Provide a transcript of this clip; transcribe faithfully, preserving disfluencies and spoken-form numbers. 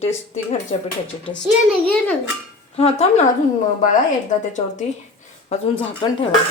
Taste ती घरच्या पिठाची टेस्ट. ये ना, ये ना. हां, थांब ना अजून बाळा, एकदा त्याच्यावरती अजून झाकण ठेवा.